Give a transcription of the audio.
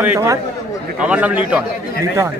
তোমার? আমার নাম লিটন। লিটন।